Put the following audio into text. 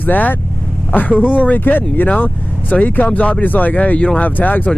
that? Who are we kidding, you know? So he comes up and he's like, hey, you don't have tags on